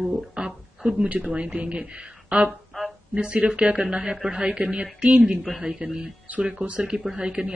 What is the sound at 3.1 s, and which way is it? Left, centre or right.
Speech, right.